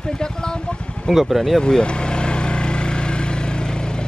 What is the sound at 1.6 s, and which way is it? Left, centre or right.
Vehicle, left.